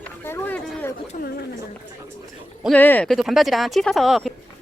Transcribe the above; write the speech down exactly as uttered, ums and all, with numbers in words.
엘오엘을 구천 얼마나 오늘 그래도 반바지랑 티 사서.